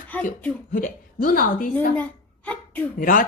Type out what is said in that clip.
학교. 그래. 누나 어디 있어? 누나 학교. 그렇지.